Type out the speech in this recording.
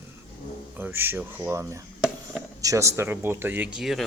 Вообще в хламі. Часто робота Єгера.